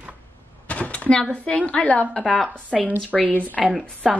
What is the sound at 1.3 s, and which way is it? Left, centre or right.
Speech, left.